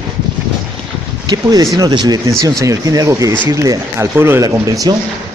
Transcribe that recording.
¿Qué puede decirnos de su detención, señor? ¿Tiene algo que decirle al pueblo de la Convención?